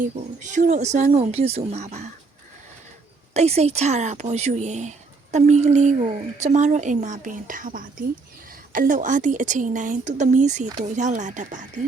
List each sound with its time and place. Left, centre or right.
0.0 s speech: right
3.3 s speech: right